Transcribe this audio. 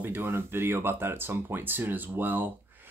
I'll be doing a video about that at some point soon as well.